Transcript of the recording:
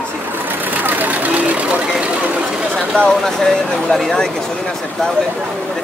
Y porque en nuestro municipio se han dado una serie de irregularidades que son inaceptables.